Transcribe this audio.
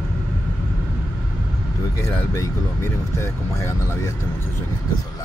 Tuve que girar el vehículo. Miren ustedes cómo se gana la vida este muchacho en este solar.